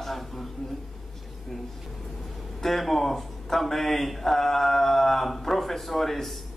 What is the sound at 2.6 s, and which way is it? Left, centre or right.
Speech, centre.